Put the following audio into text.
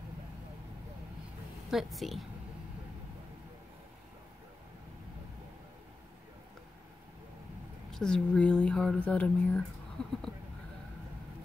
Let's see. This is really hard without a mirror.